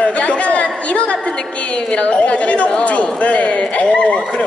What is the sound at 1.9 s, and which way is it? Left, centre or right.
A woman's voice, left.